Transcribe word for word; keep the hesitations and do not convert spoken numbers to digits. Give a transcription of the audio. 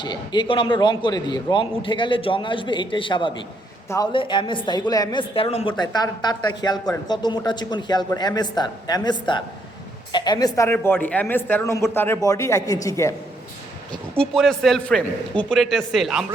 এই কারণে আমরা রং করে দিই, রং উঠে গেলে জং আসবে, এটাই স্বাভাবিক। তাহলে এমএস তার, এগুলো এমএস তেরো নম্বর তার, তার তারটা খেয়াল করেন কত মোটা চিকন খেয়াল করেন। এমএস তার, এমএস তার, এমএস তারের body, MS তেরো নম্বর তারের বডি, এক ইঞ্চি গ্যাপ। উপরে সেল ফ্রেম, উপরে সেল আমরা।